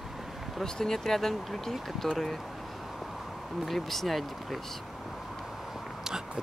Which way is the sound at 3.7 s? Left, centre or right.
Centre.